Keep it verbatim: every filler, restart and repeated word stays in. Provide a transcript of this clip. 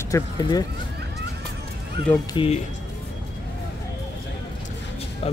Trip के लिए, जो कि।